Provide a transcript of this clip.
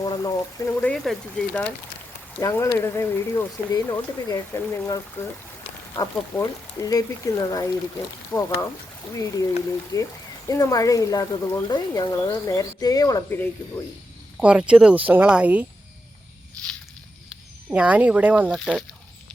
എന്ന ഓപ്ഷനും കൂടെ ടച്ച് ചെയ്താൽ ഞങ്ങളിടുന്ന വീഡിയോസിന്റെ നോട്ടിഫിക്കേഷൻ നിങ്ങൾക്ക് അപ്പോൾ ലഭിക്കുന്നതായിരിക്കും. പോകാം വീഡിയോയിലേക്ക്. ഇന്ന് മഴയില്ലാത്തത് കൊണ്ട് ഞങ്ങൾ നേരത്തെ വളപ്പിലേക്ക് പോയി. കുറച്ച് ദിവസങ്ങളായി ഞാനിവിടെ വന്നിട്ട്.